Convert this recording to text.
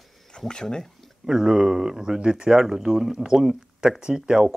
Fonctionner. Le DTA, le drone tactique.